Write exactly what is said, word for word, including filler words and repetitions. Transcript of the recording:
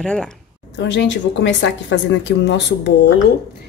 Bora lá. Então, gente, eu vou começar aqui fazendo aqui o nosso bolo.